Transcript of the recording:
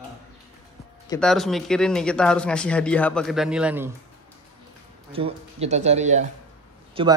Kita harus mikirin nih, kita harus ngasih hadiah apa ke Danila nih. Coba kita cari ya. Coba.